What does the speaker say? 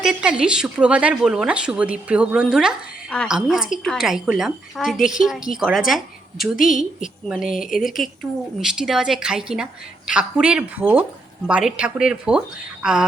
43 সুপ্রভাত আর বলবো না, শুভদীপ প্রিয় বন্ধুরা। আমি আজকে একটু ট্রাই করলাম যে দেখি কি করা যায়, যদি মানে এদেরকে একটু মিষ্টি দেওয়া যায় খাই কিনা। ঠাকুরের ভোগ, বাড়ির ঠাকুরের ভোগ।